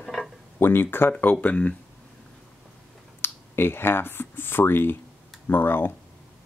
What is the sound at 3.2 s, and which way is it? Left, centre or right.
Speech, left.